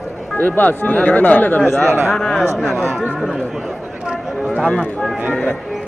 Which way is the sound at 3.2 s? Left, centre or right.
Centre.